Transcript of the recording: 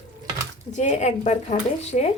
যে একবার খাবে সে।